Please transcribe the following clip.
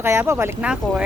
Kaya pabalik na ako.